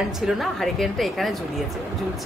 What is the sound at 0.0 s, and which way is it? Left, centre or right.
A woman's voice, centre.